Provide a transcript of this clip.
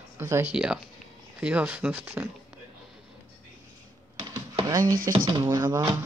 Oder hier. FIFA 15. Ich will eigentlich 16 holen, aber.